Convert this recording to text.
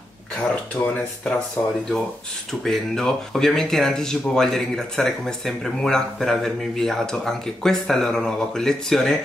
Cartone strasolido, stupendo. Ovviamente in anticipo voglio ringraziare come sempre Mulac per avermi inviato anche questa loro nuova collezione.